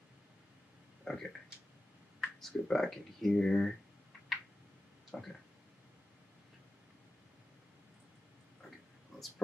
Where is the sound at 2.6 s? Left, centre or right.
Centre.